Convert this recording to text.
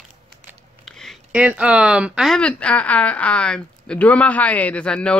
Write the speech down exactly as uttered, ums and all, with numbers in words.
And um, I haven't, I, I, I during my hiatus, I noticed.